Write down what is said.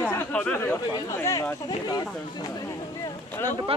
Depan.